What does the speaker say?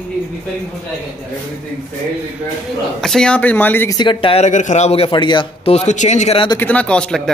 Repairing हो जाएगा इधर। Everything sale, repair. अच्छा, यहाँ पे मान लीजिए किसी का टायर अगर ख़राब हो गया, फट गया, तो उसको चेंज कराना है तो कितना कॉस्ट लगता है?